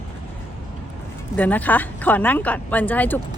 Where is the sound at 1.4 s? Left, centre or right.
Centre.